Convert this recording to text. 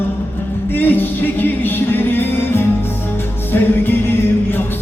İç çekişlerimiz sevgilim.